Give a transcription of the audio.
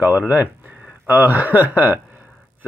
Call it a day.